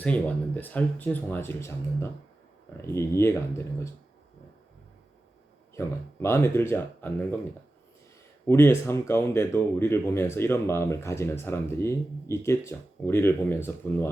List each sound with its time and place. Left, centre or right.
0.0 s speech: centre
6.2 s speech: centre
8.4 s speech: centre